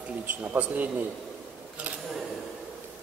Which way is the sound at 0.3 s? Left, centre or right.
Right.